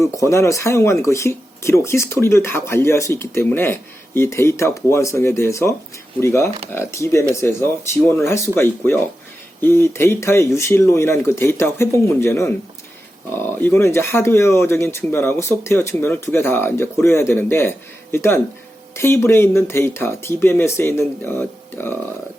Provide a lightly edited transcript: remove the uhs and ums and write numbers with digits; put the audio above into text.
권한을 사용한 그 기록 history를 다 관리할 수 있기 때문에 이 데이터 보안성에 대해서 우리가 DBMS에서 지원을 할 수가 있고요. 이 데이터의 유실로 인한 그 데이터 회복 문제는 이거는 이제 하드웨어적인 측면하고 소프트웨어 측면을 두 개 다 이제 고려해야 되는데, 일단 테이블에 있는 데이터, DBMS에 있는